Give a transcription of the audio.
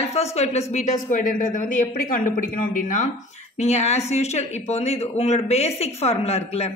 Alpha square plus beta ஸ்கொயர்டுன்றதை வந்து எப்படி கண்டுபிடிக்கணும் அப்படின்னா, நீங்கள் ஆஸ் யூஷுவல் இப்போ வந்து இது உங்களோட பேசிக் ஃபார்முலா இருக்குல்ல.